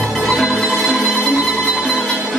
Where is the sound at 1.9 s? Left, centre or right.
Centre.